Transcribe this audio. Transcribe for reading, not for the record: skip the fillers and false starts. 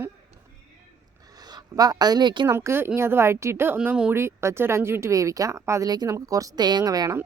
അപ്പോൾ അതിലേക്ക് നമുക്ക് ഇനി അത് വഴറ്റിയിട്ട് ഒന്ന് മൂടി വെച്ച് ഒരു 5 മിനിറ്റ് വേവിക്കാം. അപ്പോൾ അതിലേക്ക് നമുക്ക് കുറച്ച് തേങ്ങ വേണം.